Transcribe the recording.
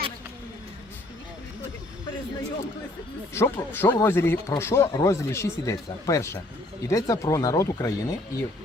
Про що в розділі 6 йдеться? Перше, йдеться про народ України і